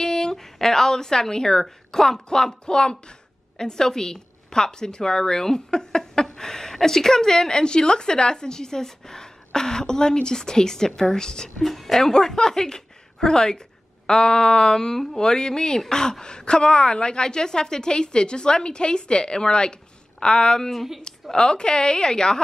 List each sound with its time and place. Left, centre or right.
0.0 s a sound: left
1.9 s a woman's voice: centre
11.6 s a woman's voice: centre
12.0 s a woman's voice: centre
20.7 s a woman's voice: centre
21.0 s a woman's voice: left